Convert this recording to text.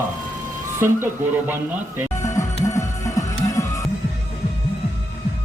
संत गोरोबांना.